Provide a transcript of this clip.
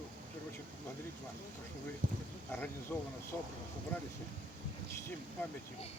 В первую очередь поблагодарить вас за то, что вы организованно, собраны, собрались, чтим память.